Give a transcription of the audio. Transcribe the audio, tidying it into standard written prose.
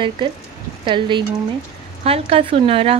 कर तल रही हूँ मैं। हल्का सुनहरा।